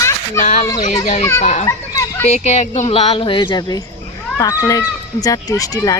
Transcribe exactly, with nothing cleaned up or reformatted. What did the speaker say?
লাল হয়ে যাবে, পা পেকে একদম লাল হয়ে যাবে, পাকলে যা টেস্টি লাগে।